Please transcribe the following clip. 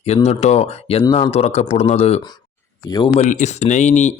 എന്നിട്ടോ എന്നാണ് തുറക്കപ്പെടുന്നത്? യൗമൽ ഇസ്നൈനി.